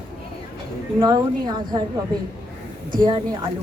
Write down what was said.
নয়নে আধার রবে, ধ্যানে আলো।